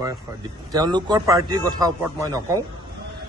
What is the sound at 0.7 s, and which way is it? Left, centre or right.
A man's voice, centre.